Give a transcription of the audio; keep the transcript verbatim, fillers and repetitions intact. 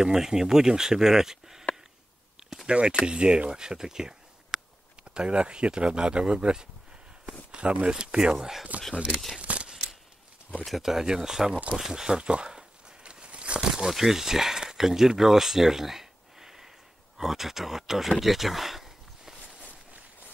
Мы не будем собирать. Давайте с дерева все-таки. Тогда хитро надо выбрать самые спелые. Посмотрите. Вот это один из самых вкусных сортов. Вот видите, кандиль белоснежный. Вот это вот тоже детям.